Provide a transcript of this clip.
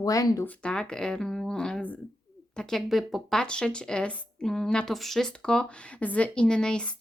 Błędów, tak? Tak jakby popatrzeć na to wszystko z innej